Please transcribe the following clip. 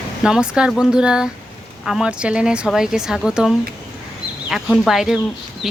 নমস্কার বন্ধুরা, আমার চ্যানেলে সবাইকে স্বাগতম। এখন বাইরে।